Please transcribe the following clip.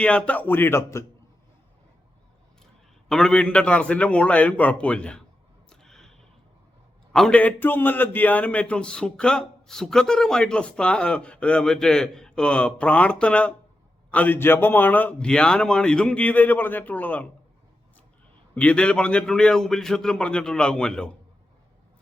ചെയ്യാത്ത ഒരിടത്ത്, നമ്മുടെ വീടിന്റെ ടെറസിന്റെ മുകളിലായാലും കുഴപ്പമില്ല. അതുകൊണ്ട് ഏറ്റവും നല്ല ധ്യാനം, ഏറ്റവും സുഖകരമായിട്ടുള്ള മറ്റേ പ്രാർത്ഥന, അത് ജപമാണ്, ധ്യാനമാണ്. ഇതും ഗീതയിൽ പറഞ്ഞിട്ടുള്ളതാണ്. ഗീതയിൽ പറഞ്ഞിട്ടുണ്ടെങ്കിൽ അത് ഉപനിഷത്തിലും പറഞ്ഞിട്ടുണ്ടാകുമല്ലോ.